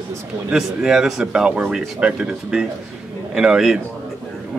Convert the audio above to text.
This point? This is about where we expected it to be. You know,